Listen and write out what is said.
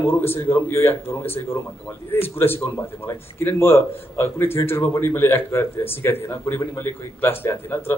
गरौँ, यसरी गरौँ, यो एक्ट गरौँ, यसरी गरौँ भनेर मैले धेरै कुरा सिकाउनु भएको थियो मलाई। किनभने म कुनै थिएटरमा पनि मैले एक्ट गरेर सिकाएको थिएन, कुनै पनि मैले कोही क्लास ल्याएको थिएन। तर।